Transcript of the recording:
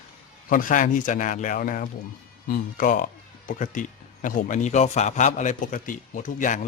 ค่อนข้างที่จะนานแล้วนะครับผมก็ปกตินะผมอันนี้ก็ฝาพับอะไรปกติหมดทุกอย่าง